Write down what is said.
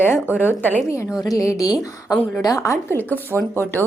ஒரு தலைவியான ஒரு லேடி அவங்களோட ஆட்களுக்கு ஃபோன் போட்டு.